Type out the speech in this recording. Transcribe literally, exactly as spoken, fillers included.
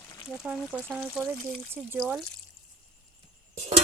দেখো আমি কষানোর পরে দিয়ে দিচ্ছি জল।